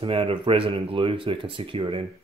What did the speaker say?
Amount of resin and glue so you can secure it in.